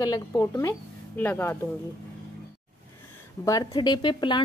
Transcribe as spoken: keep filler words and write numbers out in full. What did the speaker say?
अलग पोट में लगा दूंगी। बर्थडे पे प्लांट।